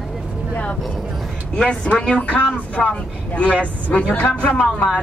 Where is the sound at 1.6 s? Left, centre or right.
Left.